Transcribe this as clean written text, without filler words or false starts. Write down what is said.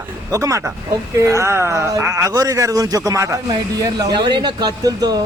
ఒక మాట. ఓకే. అఘోరి గారి గురించి ఒక మాట. My dear love. ఎవరైనా కత్తులతో.